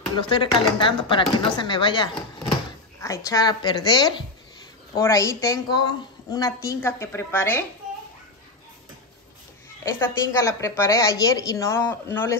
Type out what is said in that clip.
Lo estoy recalentando para que no se me vaya a echar a perder. Por ahí tengo una tinga que preparé. Esta tinga la preparé ayer y no les